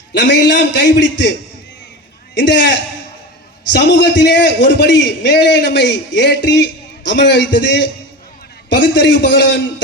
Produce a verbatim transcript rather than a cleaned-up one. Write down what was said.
நம்மையெல்லாம் கைப்பிடித்து இந்த சமூகத்திலே ஒருபடி மேலே நம்மை ஏற்றி அமர வைத்தது பகுத்தறிவு பகலவன்.